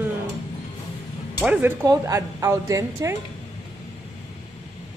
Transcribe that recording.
What is it called? Al dente?